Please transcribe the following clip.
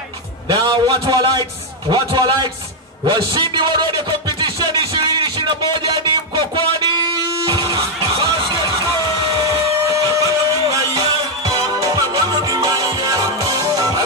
Na watu wa lights, watu wa lights, washindi wa Radio Competition 2021 ni Mkwakwani Basketball.